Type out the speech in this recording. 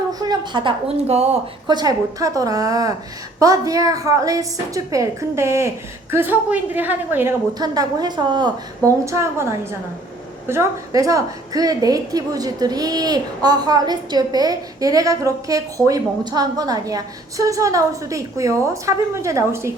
훈련 받아온 거 그거 잘 못하더라. But they are hardly stupid. 근데 그 서구인들이 하는 걸 얘네가 못한다고 해서 멍청한 건 아니잖아. 그죠? 그래서 그 natives들이 are hardly stupid. 얘네가 그렇게 거의 멍청한 건 아니야. 순서 나올 수도 있고요. 삽입 문제 나올 수.